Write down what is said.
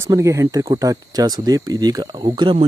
ಮನೆಗೆ ಎಂಟ್ರಿ ಕೊಟ್ಟ ಕಿಚ್ಚ ಸುದೀಪ್ ಇದೀಗ ಉಗ್ರ.